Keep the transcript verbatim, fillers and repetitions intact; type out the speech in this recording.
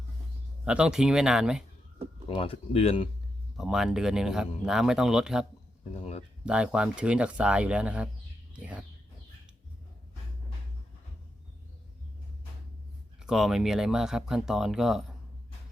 เราต้องทิ้งไว้นานไหม ประมาณสักเดือน ประมาณเดือนหนึ่งนะครับ น้ำไม่ต้องลดครับ ไม่ต้องลด ได้ความชื้นจากทรายอยู่แล้วนะครับ นี่ครับ ก็ไม่มีอะไรมากครับ ขั้นตอนก็